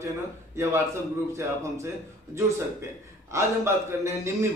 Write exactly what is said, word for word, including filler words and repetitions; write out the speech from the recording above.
Channel या WhatsApp group से आप हमसे जुड़ सकते हैं। आज हम बात करने हैं निम्मी।